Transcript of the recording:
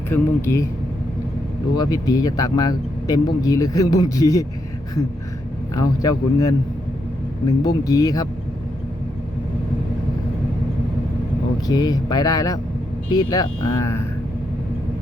ครึ่งบุ้งกี ดูว่าพี่ตีจะตักมาเต็มบุ้งกีหรือครึ่งบุ้งกี เอาเจ้าขุนเงิน หนึ่งบุ้งกีครับ โอเค ไปได้แล้ว ปีดแล้ว